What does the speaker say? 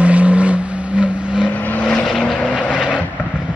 (no speech)